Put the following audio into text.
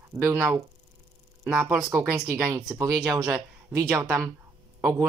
Był na polsko-ukraińskiej granicy. Powiedział, że widział tam.